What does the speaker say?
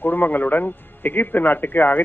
குடும்பங்களுடன் எகிப்து நாட்டுக்கு.